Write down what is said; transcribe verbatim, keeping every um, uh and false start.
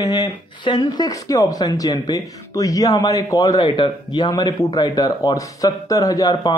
हैं सेंसेक्स के option chain पे, तो ये हमारे कॉल राइटर, ये हमारे पुट राइटर और सत्तर हजार।